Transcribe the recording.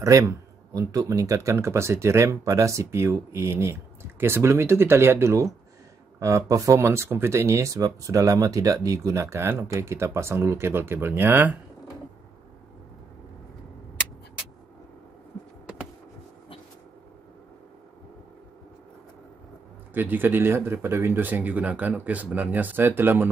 RAM untuk meningkatkan kapasiti RAM pada CPU ini. Okey, sebelum itu kita lihat dulu performance komputer ini sebab sudah lama tidak digunakan. Okey, kita pasang dulu kabel-kabelnya. Okey, jika dilihat daripada Windows yang digunakan, okey, sebenarnya saya telah